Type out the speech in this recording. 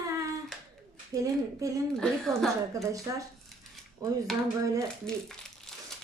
Pelin grip olmuş arkadaşlar. O yüzden böyle bir.